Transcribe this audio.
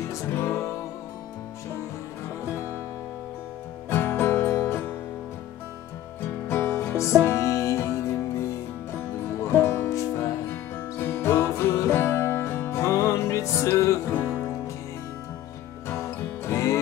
Is watching on. Seen him in the watch fires of 100 southern kings.